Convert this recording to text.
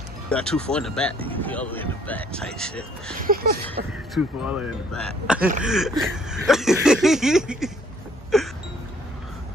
Got too far in the back. He all the way in the back type shit. Too far all the way in the back.